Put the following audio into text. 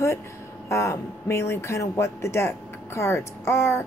Mainly kind of what the deck cards are.